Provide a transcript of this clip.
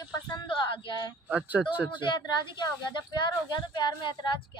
पसंद आ गया है। अच्छा। तो मुझे ऐतराज ही क्या हो गया? जब प्यार हो गया तो प्यार में ऐतराज क्या?